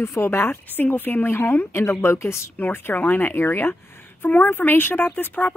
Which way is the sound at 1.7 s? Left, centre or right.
Left.